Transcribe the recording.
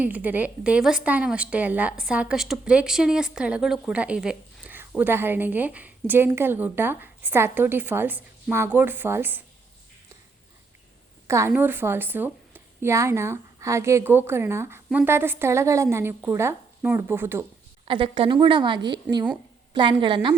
ನೀಡಿದರೆ ದೇವಸ್ಥಾನವಷ್ಟೇ ಅಲ್ಲ, ಸಾಕಷ್ಟು ಪ್ರೇಕ್ಷಣೀಯ ಸ್ಥಳಗಳು ಕೂಡ ಇವೆ. ಉದಾಹರಣೆಗೆ Jenukal Gudda, Sathodi falls, Magod falls, Kanur falls, Yana ಹಾಗೆ ಗೋಕರ್ಣ ಮುಂತಾದ ಸ್ಥಳಗಳನ್ನು ನೀವು ಕೂಡ ನೋಡಬಹುದು. ಅದಕ್ಕನುಗುಣವಾಗಿ ನೀವು ಪ್ಲ್ಯಾನ್ಗಳನ್ನು.